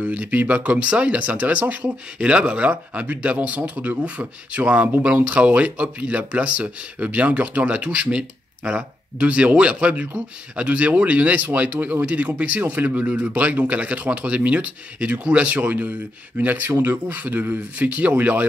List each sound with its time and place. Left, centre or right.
0.0 s speech: right